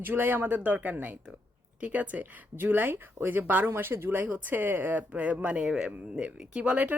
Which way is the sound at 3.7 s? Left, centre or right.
Right.